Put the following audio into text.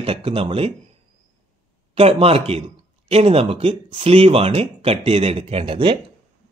ടക്ക് നമ്മൾ മാർക്ക് ചെയ്തു. ഇനി നമുക്ക് സ്ലീവാണ് കട്ട് ചെയ്തെടുക്കേണ്ടത്.